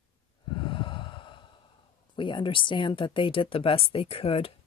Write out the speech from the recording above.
We understand that they did the best they could.